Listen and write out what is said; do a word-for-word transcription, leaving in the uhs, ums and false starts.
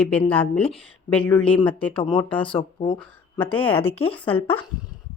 ಬೆಂದಾದಮೇಲೆ ಬೆಳ್ಳುಳ್ಳಿ ಮತ್ತು ಟೊಮೊಟೊ, ಸೊಪ್ಪು ಮತ್ತು ಅದಕ್ಕೆ ಸ್ವಲ್ಪ.